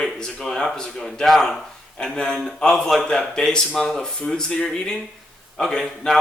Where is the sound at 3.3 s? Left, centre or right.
Centre.